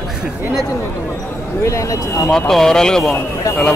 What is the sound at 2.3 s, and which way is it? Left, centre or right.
Speech, centre.